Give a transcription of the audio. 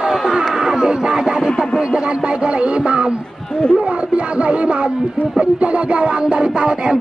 Masih saja ditepis dengan baik oleh Imam. Luar biasa Imam, penjaga gawang dari Taut.